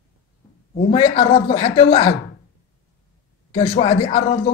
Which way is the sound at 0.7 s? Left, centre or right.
Centre.